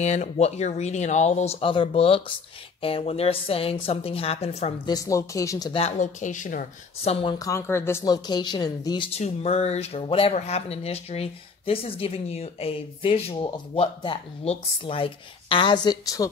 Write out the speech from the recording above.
What you're reading in all those other books, and when they're saying something happened from this location to that location, or someone conquered this location and these two merged, or whatever happened in history, this is giving you a visual of what that looks like as it took.